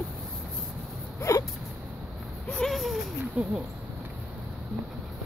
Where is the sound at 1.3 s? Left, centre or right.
Left.